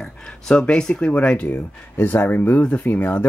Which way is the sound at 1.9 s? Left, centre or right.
Left.